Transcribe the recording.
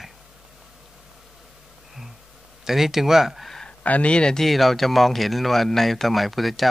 แต่นี้จึงว่าอันนี้เนี่ยที่เราจะมองเห็นว่าในสมัยพุทธเจ้า